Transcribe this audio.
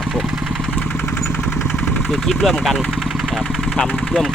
ผม คือคิดร่วมกันนะครับทำร่วม